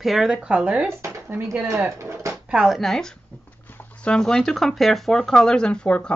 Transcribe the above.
Compare the colors. Let me get a palette knife. So I'm going to compare four colors and four colors.